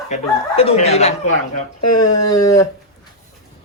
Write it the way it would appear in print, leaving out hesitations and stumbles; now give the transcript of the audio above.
กระดูก กระดูกดีนะ แค่หลังกว้างครับ เออ